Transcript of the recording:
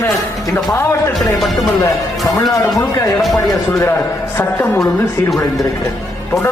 இந்த மாவட்டத்திலே மட்டுமல்ல, தமிழ்நாடு முழுக்க எடப்பாடியார் சொல்கிறார், சட்டம் ஒழுங்கு சீர்குலைந்திருக்கிறது. தொடர்.